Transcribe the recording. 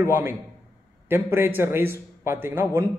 Warming temperature rice பார்த்தீங்கன்னா 1.